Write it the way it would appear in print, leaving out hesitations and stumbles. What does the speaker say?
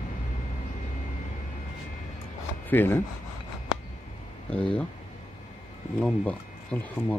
فعلا هي اللمبة الحمراء.